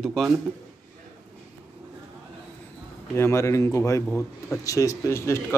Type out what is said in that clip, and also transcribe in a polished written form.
दुकान है। ये हमारे रिंकू भाई बहुत अच्छे स्पेशलिस्ट।